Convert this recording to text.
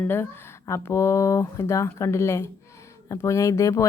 അപ്പോൾ ഇതാ കണ്ടില്ലേ. അപ്പോൾ ഞാൻ ഇതേപോലെ.